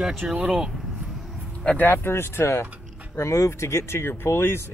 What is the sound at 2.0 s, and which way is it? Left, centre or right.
Speech, left.